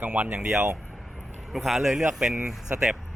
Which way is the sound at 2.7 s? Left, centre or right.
Right.